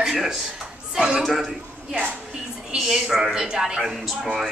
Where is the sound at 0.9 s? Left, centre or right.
Centre.